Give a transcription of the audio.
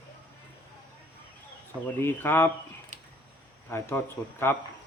สวัสดีครับ ถ่ายทอดสดครับ